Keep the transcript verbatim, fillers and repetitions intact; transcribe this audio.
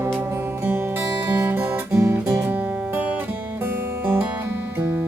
(no speech)